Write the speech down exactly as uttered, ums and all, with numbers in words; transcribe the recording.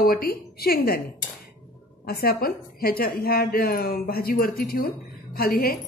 वाटी शेंगदाणे. असे आपण ह्याच्या ह्या भाजीवरती ठेवून खाली हे.